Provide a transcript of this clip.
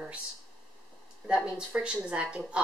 That means friction is acting up.